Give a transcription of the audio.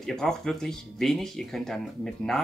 Ihr braucht wirklich wenig, ihr könnt dann mit